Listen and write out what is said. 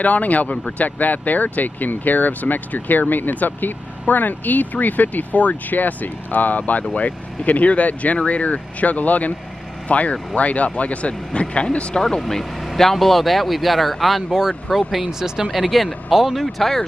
Awning helping protect that there, taking care of some extra care, maintenance, upkeep. We're on an E350 Ford chassis, by the way. You can hear that generator chug-a-lugging, fired right up. Like I said, it kind of startled me. Down below that, we've got our onboard propane system. And again, all new tires.